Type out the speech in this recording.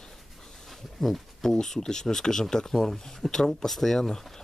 Ну, полусуточную, скажем так, норму. Ну, траву постоянно.